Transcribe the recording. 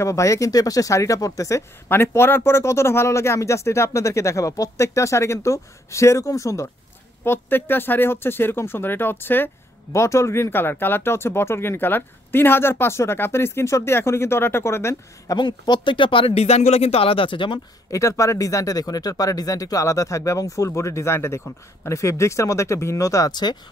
ভাইয়া কিন্তু এপাশে শাড়িটা পরতেছে, মানে পরার পরে কতটা ভালো লাগে আমি জাস্ট এটা আপনাদেরকে দেখাবো। প্রত্যেকটা শাড়ি কিন্তু সেরকম সুন্দর, প্রত্যেকটা শাড়ি হচ্ছে সেরকম সুন্দর। এটা হচ্ছে bottle green colour, কালারটা হচ্ছে bottle green colour, 3500 টাকা। আপনার স্ক্রিনশট দিয়ে এখনই কিন্তু অর্ডারটা করে দেন। এবং প্রত্যেকটা পাড়ের ডিজাইনগুলো কিন্তু আলাদা আছে, যেমন এটার পাড়ের ডিজাইনটা দেখুন, এটার পাড়ের ডিজাইনটা একটু আলাদা থাকবে এবং ফুল বডির ডিজাইনটা দেখুন, মানে ফেব্রিক্সের মধ্যে একটা ভিন্নতা আছে।